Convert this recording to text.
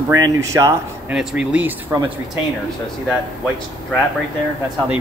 Brand new shock, and it's released from its retainer. So see that white strap right there? That's how they